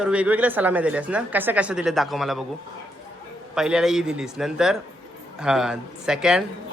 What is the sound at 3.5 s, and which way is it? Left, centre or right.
Speech, centre.